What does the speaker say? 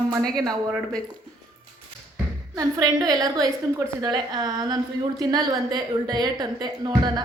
ಮನೆಗೆ ನಾವು ಹೊರಡಬೇಕು. ನನ್ನ ಫ್ರೆಂಡು ಎಲ್ಲರಿಗೂ ಐಸ್ ಕ್ರೀಮ್ ಕೊಡಿಸಿದ್ದಾಳೆ. ನನ್ನ ಇವಳು ತಿನ್ನಲ್ವಂತೆ, ಇವಳು ಡಯಟ್ ಅಂತೆ. ನೋಡೋಣ.